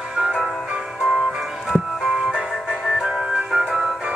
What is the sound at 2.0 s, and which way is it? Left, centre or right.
Music, centre.